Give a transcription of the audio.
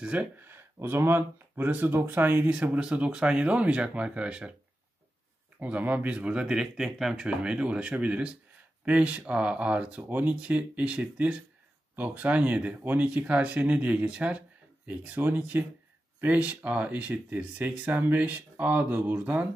Size. O zaman burası 97 ise burası 97 olmayacak mı arkadaşlar? O zaman biz burada direkt denklem çözmeyle uğraşabiliriz. 5a artı 12 eşittir 97. 12 karşıya ne diye geçer? Eksi 12. 5a eşittir 85. A da buradan.